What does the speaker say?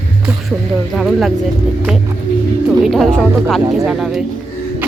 খুব সুন্দর, দারুণ লাগছে এটা দেখতে। তো এটা হয়তো সম্ভবত কালকে জ্বালাবে।